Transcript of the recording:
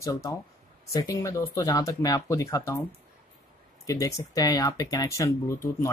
चलता हूँ सेटिंग में दोस्तों, जहाँ तक मैं आपको दिखाता हूँ कि देख सकते हैं यहाँ पे कनेक्शन ब्लूटूथ।